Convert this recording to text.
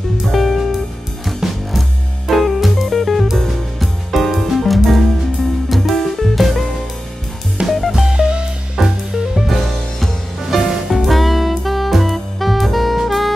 (no speech)